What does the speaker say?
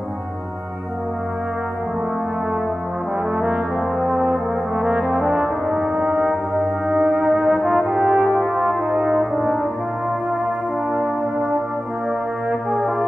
(no speech)